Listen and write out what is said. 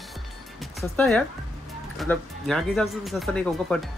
सस्ता है यार, मतलब यहाँ के हिसाब से तो सस्ता नहीं कहूँगा, पर।